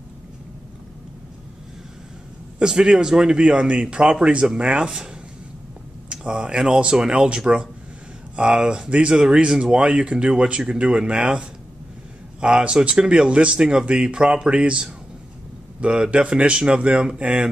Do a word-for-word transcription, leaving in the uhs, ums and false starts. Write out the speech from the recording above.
This video is going to be on the properties of math uh, and also in algebra. Uh, these are the reasons why you can do what you can do in math. Uh, so it's going to be a listing of the properties, the definition of them, and